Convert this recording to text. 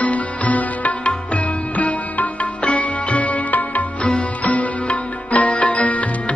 (no speech)